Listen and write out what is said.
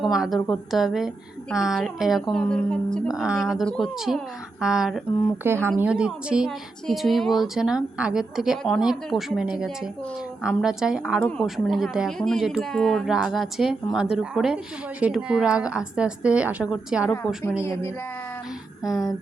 আদর করতে হবে, আর এরকম আদর করছি আর মুখে হামিও দিচ্ছি, কিছুই বলছে না। আগের থেকে অনেক পোষ মেনে গেছে। আমরা চাই আরও পোষ মেনে যেতে। এখনও যেটুকু ওর রাগ আছে আমাদের উপরে, সেটুকু রাগ আস্তে আস্তে আশা করছি আরও পোষ মেনে যাবে।